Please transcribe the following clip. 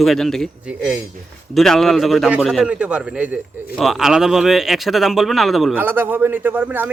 ঢুকাই দেন দেখি। জি, এই যে দুইটা আলাদা আলাদা করে দাম বলে দেন। নিতে পারবেন, এই যে। ও, আলাদাভাবে একসাথে দাম বলবেন, আলাদা বলবেন? আলাদাভাবে নিতে পারবেন। আমি।